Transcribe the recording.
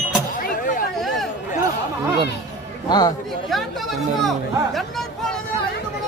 ஆ. என்னை போலவே 5.